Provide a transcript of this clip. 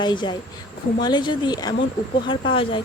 যায়। ঘুমালে যদি এমন উপহার পাওয়া যায়।